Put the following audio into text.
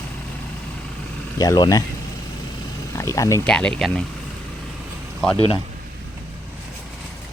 อย่าหล่นนะ อ่ะอีกอันหนึ่งแกะเลยอีกอันหนึ่ง ขอดูหน่อย